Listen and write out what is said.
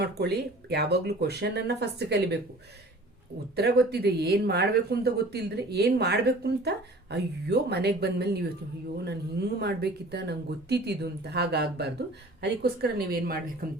ಮಾಡ್ಕೊಳ್ಳಿ. ಯಾವಾಗಲೂ ಕ್ವಶನನ್ನು ಫಸ್ಟ್ ಕಲಿಬೇಕು. ಉತ್ತರ ಗೊತ್ತಿದೆ, ಏನು ಮಾಡಬೇಕು ಅಂತ ಗೊತ್ತಿಲ್ಲದ್ರೆ ಏನು ಮಾಡಬೇಕು ಅಂತ ಅಯ್ಯೋ ಮನೆಗೆ ಬಂದಮೇಲೆ ನೀವು ಅಯ್ಯೋ ನಾನು ಹಿಂಗೆ ಮಾಡಬೇಕಿತ್ತ, ನಂಗೆ ಗೊತ್ತಿತ್ತಿದು ಅಂತ ಹಾಗಾಗಬಾರ್ದು. ಅದಕ್ಕೋಸ್ಕರ ನೀವೇನು ಮಾಡಬೇಕಂತ.